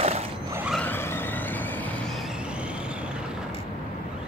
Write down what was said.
(no speech)